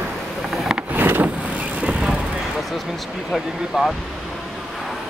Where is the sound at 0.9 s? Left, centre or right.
Right.